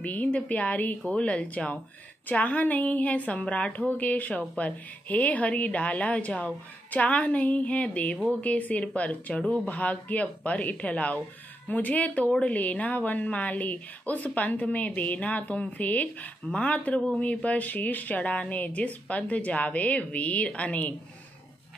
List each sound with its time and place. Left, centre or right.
0.0 s a woman's voice: left